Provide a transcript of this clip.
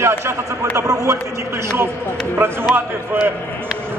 Часто це були добровольці, ті, хто йшов працювати в